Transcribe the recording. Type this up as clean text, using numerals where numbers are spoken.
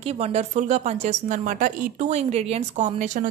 వండర్ఫుల్గా పనిచేస్తుంది అనమాట. ఈ 2 ఇంగ్రీడియంట్స్ కాంబినేషన్.